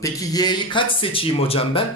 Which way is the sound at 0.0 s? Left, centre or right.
Centre.